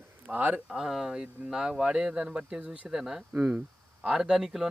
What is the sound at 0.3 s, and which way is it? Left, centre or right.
Speech, right.